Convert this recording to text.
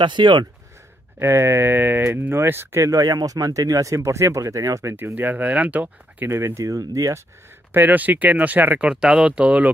No es que lo hayamos mantenido al 100% porque teníamos 21 días de adelanto, aquí no hay 21 días, pero sí que no se ha recortado todo lo